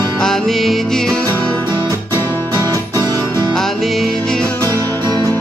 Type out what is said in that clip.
I need you. I need you.